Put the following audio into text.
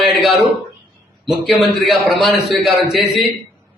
నాయుడు గారు ముఖ్యమంత్రిగా ప్రమాణ స్వీకారం చేసి.